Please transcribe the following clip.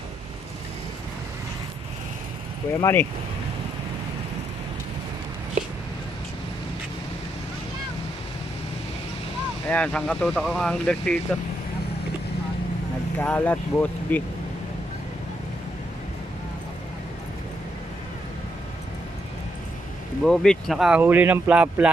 Kuya Manny. Ayan, sangkatutak ang anglers dito. Nagkalat, Boss B. Si Bobich nakahuli ng plapla.